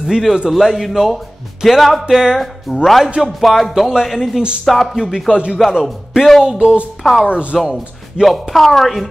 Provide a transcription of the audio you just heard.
Video is to let you know, get out there, ride your bike, don't let anything stop you, because you got to build those power zones. Your power in